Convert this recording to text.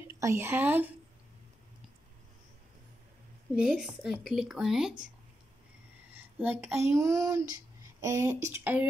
I have this, I click on it. Like I want, I